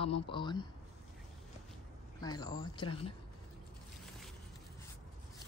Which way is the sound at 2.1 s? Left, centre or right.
Centre.